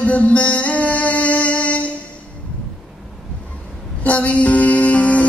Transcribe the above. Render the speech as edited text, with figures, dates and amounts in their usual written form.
Devuélveme la vida.